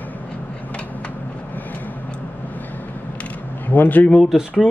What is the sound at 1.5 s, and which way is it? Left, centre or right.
Vehicle, left.